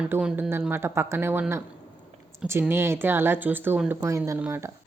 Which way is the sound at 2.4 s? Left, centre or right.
Right.